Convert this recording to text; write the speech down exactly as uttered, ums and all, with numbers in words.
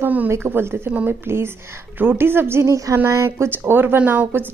हम मम्मी को बोलते थे, मम्मी प्लीज़ रोटी सब्जी नहीं खाना है, कुछ और बनाओ, कुछ।